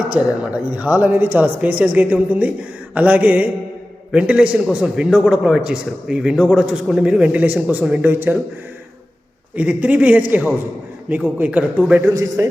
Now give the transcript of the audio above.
ఇచ్చారు అనమాట. ఇది హాల్ అనేది చాలా స్పేసియస్గా అయితే ఉంటుంది. అలాగే వెంటిలేషన్ కోసం విండో కూడా ప్రొవైడ్ చేశారు. ఈ విండో కూడా చూసుకోండి మీరు, వెంటిలేషన్ కోసం విండో ఇచ్చారు. ఇది 3 BHK house. మీకు ఇక్కడ 2 బెడ్రూమ్స్ ఇస్తాయి.